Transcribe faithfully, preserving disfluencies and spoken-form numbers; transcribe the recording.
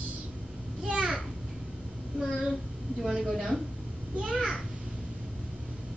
Yeah. Mom. Do you wanna go down? Yeah.